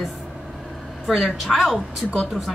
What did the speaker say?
For their child to go through something.